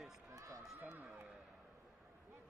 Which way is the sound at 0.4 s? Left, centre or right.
Right.